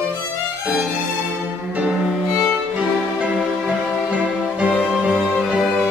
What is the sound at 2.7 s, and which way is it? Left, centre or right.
Music, right.